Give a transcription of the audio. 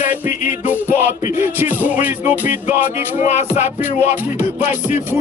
Rap e do pop, tipo Snoop Dogg com A$AP Rocky, vai se fuder.